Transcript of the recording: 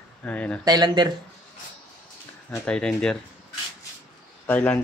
Ayan na. Thailander. Ah, Thailander. Thailand.